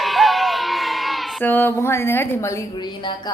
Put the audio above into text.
So, moikhan eneka dhemali kuri na.